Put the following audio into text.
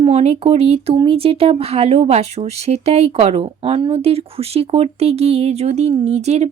মনে করি তুমি যেটা ভালোবাসো সেটাই করো। অন্যদের খুশি করতে গিয়ে যদি নিজের।